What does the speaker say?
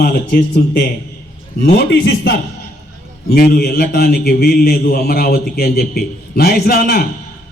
చేస్తుంటే నోటీస్ ఇస్తారు, మీరు వెళ్ళటానికి వీల్లేదు అమరావతికి అని చెప్పి. నాగేశ్వరరావునా?